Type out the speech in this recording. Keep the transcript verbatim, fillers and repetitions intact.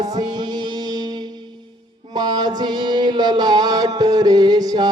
माझी ललाट रेषा.